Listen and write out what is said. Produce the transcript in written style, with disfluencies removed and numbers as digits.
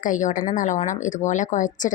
കയ്യോടനെ നല്ലോണം ഇതുപോലെ കുഴച്ചെടുക്കുക.